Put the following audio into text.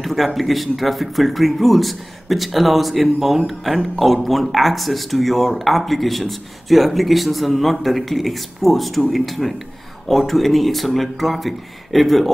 Network application traffic filtering rules, which allows inbound and outbound access to your applications. So your applications are not directly exposed to internet or to any external traffic. It will